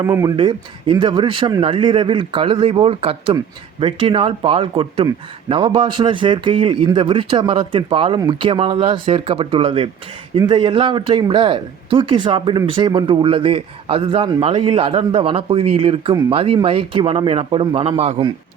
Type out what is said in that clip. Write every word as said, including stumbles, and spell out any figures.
உண்டு. இந்த விருட்சம் நள்ளிரவில் கழுதை போல் கத்தும், வெட்டினால் பால் கொட்டும். நவபாஷண சேர்க்கையில் இந்த விருட்ச மரத்தின் பாலும் முக்கியமானதாக சேர்க்கப்பட்டுள்ளது. இந்த எல்லாவற்றையும் விட தூக்கி சாப்பிடும் விஷயம் ஒன்று உள்ளது. அதுதான் மலையில் அடர்ந்த வனப்பகுதியில் இருக்கும் மதிமயக்கி வனம் எனப்படும் வனமாகும்.